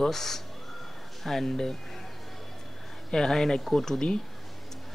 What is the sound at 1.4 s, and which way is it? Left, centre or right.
Speech, centre.